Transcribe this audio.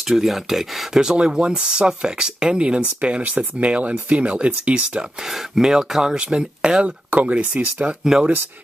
Estudiante. There's only one suffix ending in Spanish that's male and female. It's ista. Male congressman, el congresista. Notice